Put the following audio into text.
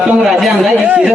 ರಾಜ ಅಂದ. ಈಗ ಸೀದಾ.